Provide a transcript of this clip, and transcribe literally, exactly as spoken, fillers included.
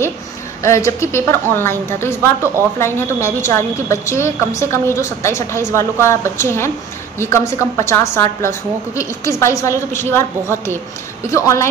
जबकि paper online था। तो इस बार तो ऑफलाइन है, तो मैं भी चाह रही हूँ कि बच्चे कम से कम ये जो सत्ताईस अट्ठाईस वालों का बच्चे हैं ये कम से कम पचास साठ प्लस हों, क्योंकि इक्कीस बाईस वाले तो पिछली बार बहुत थे, क्योंकि ऑनलाइन।